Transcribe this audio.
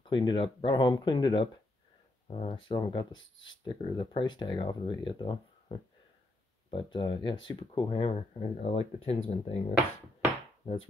Cleaned it up, brought it home, cleaned it up. Still haven't got the sticker, the price tag off of it yet though. But yeah, super cool hammer. I like the Tinsman thing. That's